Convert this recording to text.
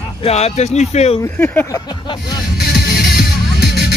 Ja, het is niet veel.